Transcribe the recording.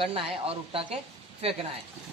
करना है और उठा के फेंकना है।